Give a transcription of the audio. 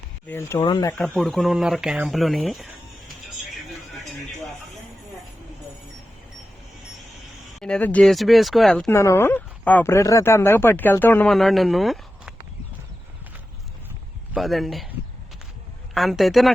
వీళ్ళు చూడండి ఎక్కడ పడుకుని ఉన్నారు క్యాంపులోని. నేనైతే జేసీబీ వేసుకో వెళ్తున్నాను. ఆపరేటర్ అయితే అందాక పట్టుకెళ్తూ ఉండమన్నాడు నన్ను. పదండి. అంతైతే నాకు.